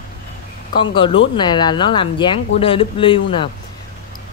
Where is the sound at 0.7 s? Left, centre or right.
Centre.